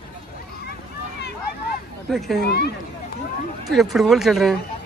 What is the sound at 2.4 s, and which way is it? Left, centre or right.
Speech, left.